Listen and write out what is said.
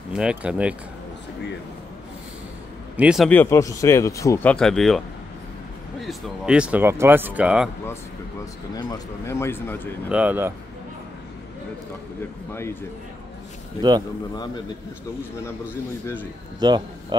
Neka, neka. Da se grijemo. Nisam bio prošlu srijedu tu, kakva je bila? Pa isto ovako. Isto, kao klasika, a? Klasika, klasika, nema šta, nema iznenađenja. Da, da. Eto kako lijepo naiđe. Neki dobronamjernik nešto uzme na brzinu i beži. Da.